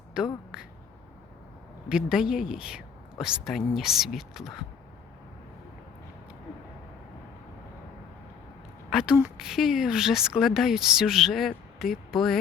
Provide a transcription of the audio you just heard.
Віддає їй останнє світло. А думки вже складають сюжети, поеми.